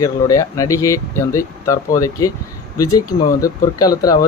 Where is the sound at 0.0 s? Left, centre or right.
Centre.